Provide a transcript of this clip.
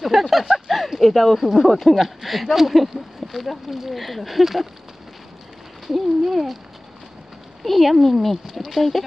枝を踏む音が。枝を踏んでる音が。いいね。いいよ、ミミ。行っといで。